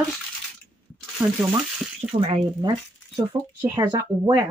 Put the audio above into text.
هانتوما شوفوا معايا البنات، شوفوا شي حاجة واعرة.